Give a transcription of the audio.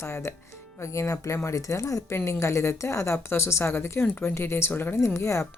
ಇದೆ. ಇವಾಗ ಏನು ಅಪ್ಲೈ ಮಾಡಿದ್ದೀರಲ್ಲ, ಅದು ಪೆಂಡಿಂಗಲ್ಲಿರುತ್ತೆ. ಅದು ಆ ಪ್ರೋಸೆಸ್ ಆಗೋದಕ್ಕೆ ಒಂದು 20 ಡೇಸ್ ಒಳಗಡೆ ನಿಮಗೆ.